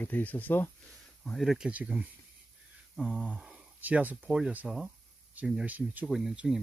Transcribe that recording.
돼 있어서 이렇게 지금 지하수 퍼올려서 지금 열심히 주고 있는 중입니다.